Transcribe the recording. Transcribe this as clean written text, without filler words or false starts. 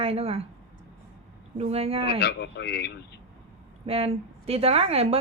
ๆ เนาะค่ะ ดูง่ายๆ จับเอาเอง แม่น ตีตารางให้เบิ่ง